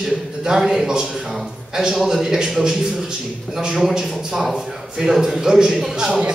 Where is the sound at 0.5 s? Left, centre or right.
Centre.